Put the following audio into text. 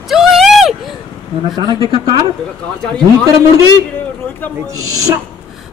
जूही! अचानक देखा कार दूसरी तरफ मुड़ गई।